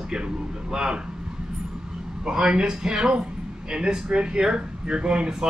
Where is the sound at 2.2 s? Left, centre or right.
Right.